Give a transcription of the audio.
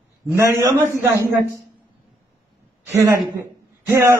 Nalila omatsi ga hingati. Hela lipe. Hela.